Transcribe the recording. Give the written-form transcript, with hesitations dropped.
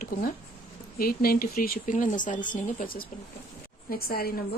இருக்குங்க. 890 ஃப்ரீ ஷிப்பிங்கில் இந்த சாரீஸ் நீங்கள் பர்ச்சேஸ் பண்ணிக்கலாம். Next saree number.